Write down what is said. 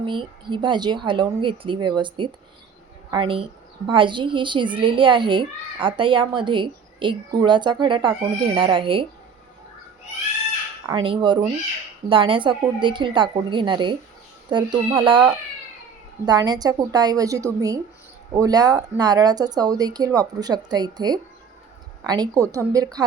मी ही भाजी हलवून घेतली व्यवस्थित आणि भाजी ही शिजलेली आहे. आता यामध्ये एक गुळाचा खडा टाकून घेणार आहे आणि वरून दाण्याचा कूट देखील टाकून घेणार आहे. तर तुम्हाला दाण्याच्या कुटाऐवजी तुम्ही ओल्या नारळाचा चव देखील वापरू शकता इथे. आणि कोथिंबीर.